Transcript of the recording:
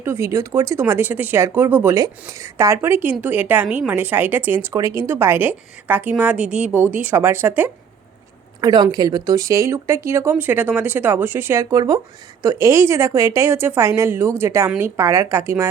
একটু ভিডিও করছি তোমাদের সাথে শেয়ার করব বলে। তারপরে কিন্তু এটা আমি মানে শাড়িটা চেঞ্জ করে কিন্তু বাইরে কাকিমা, দিদি, বৌদি সবার সাথে রং খেলবো। তো সেই লুকটা কীরকম সেটা তোমাদের সাথে অবশ্যই শেয়ার করব। তো এই যে দেখো, এটাই হচ্ছে ফাইনাল লুক, যেটা আমি পাড়ার কাকিমা।